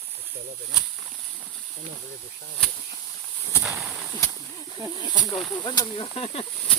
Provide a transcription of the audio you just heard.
Sawv los pem no, no kuv sab.